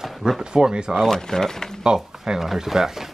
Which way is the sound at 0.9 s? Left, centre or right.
Centre.